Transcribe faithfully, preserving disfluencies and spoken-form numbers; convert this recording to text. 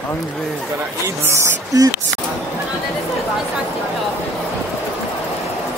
Hungry. Gonna eat. Eat.